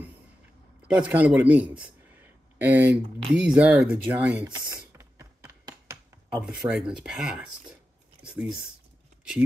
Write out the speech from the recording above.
That's kind of what it means. And these are the giants of the fragrance past. It's these cheap.